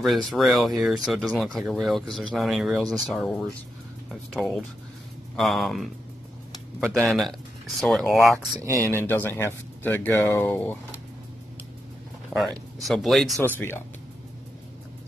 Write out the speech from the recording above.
Over this rail here so it doesn't look like a rail because there's not any rails in Star Wars, I was told. But then, so it locks in and doesn't have to go. Alright, so blade's supposed to be up.